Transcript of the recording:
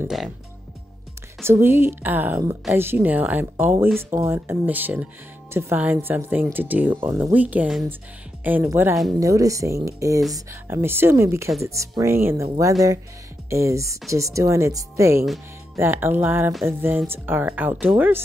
So we, as you know, I'm always on a mission to find something to do on the weekends. And what I'm noticing is, I'm assuming because it's spring and the weather is just doing its thing, that a lot of events are outdoors.